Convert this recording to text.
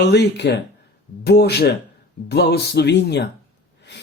Велике Боже благословіння.